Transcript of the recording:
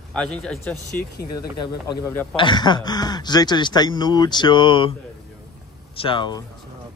A gente é chique, entendeu? Tem que ter alguém pra abrir a porta. Gente, a gente tá inútil. Tchau.